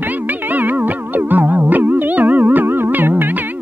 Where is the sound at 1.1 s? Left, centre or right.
Right.